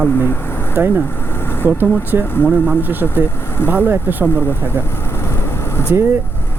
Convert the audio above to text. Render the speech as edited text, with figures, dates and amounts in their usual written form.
নেই, তাই না? প্রথম হচ্ছে মনের মানুষের সাথে ভালো একটা সম্পর্ক থাকা, যে।